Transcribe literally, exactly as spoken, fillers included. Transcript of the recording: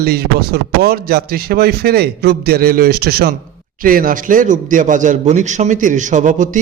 বছর পর যাত্রী সেবায় ফেরে রূপদিয়া railway station. Train আসলে রূপদিয়া বাজার বণিক সমিতির সভাপতি।